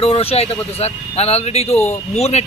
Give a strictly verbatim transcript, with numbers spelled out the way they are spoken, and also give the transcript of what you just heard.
ವರ್ಷ ಆಯ್ತಾ ಬಂತು ಸರ್. ನಾನು ಆಲ್ರೆಡಿ ಇದು ಮೂರನೇ.